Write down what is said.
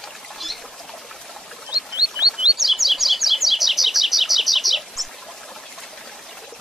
(no speech)